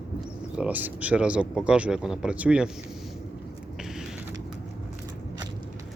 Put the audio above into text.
Зараз ще разок покажу, як вона працює.